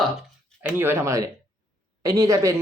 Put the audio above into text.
ไอ้นี่ไว้ทำอะไรเนี่ย ไอ้นี่จะเป็น